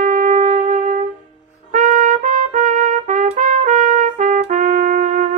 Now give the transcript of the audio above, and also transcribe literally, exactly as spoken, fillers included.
(no speech)